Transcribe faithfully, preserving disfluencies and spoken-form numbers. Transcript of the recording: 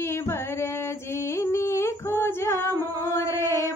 बरजिनी खोजा मोरे।